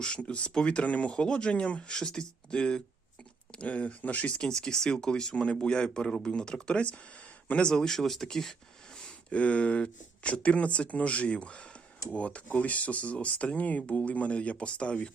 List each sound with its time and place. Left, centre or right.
0.0 s speech: left
4.4 s speech: centre
7.7 s speech: centre
9.0 s speech: left